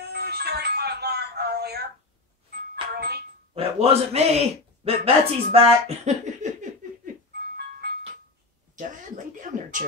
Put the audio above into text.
Started my alarm earlier. Early. Well, it wasn't me, but Betsy's back. Go ahead, lay down there, Cherry.